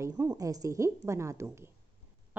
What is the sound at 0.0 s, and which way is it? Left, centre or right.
A woman's voice, right.